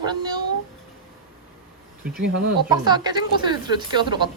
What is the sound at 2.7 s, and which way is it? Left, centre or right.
Speech, centre.